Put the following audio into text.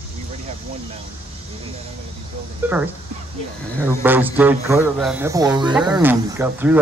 We already have one mound, and then I'm going to be building. First. Everybody stayed clear of that nipple over here and got through.